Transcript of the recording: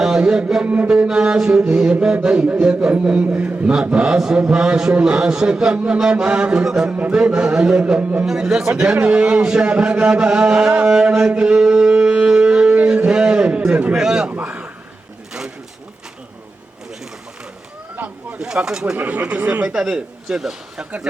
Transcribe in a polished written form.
నాయకం వినాశి దేవదైత్యకం నభాసు భాషు నాశకం నమామి తం వినాయకం. గణేశ భగవాన్ కీ జై. పక్కకు పెట్టండి, కొంచెంసేపు అయితే అదే చేద్దాం.